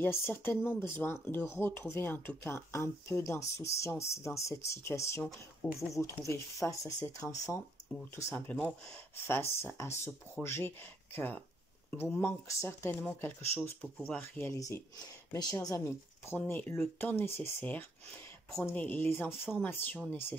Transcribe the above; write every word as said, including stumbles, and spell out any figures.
Il y a certainement besoin de retrouver en tout cas un peu d'insouciance dans cette situation où vous vous trouvez face à cet enfant ou tout simplement face à ce projet que vous manque certainement quelque chose pour pouvoir réaliser. Mes chers amis, prenez le temps nécessaire, prenez les informations nécessaires.